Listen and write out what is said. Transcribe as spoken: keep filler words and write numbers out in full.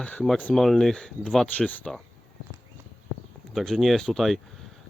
Maksymalnych dwa tysiące trzysta. Także nie jest tutaj.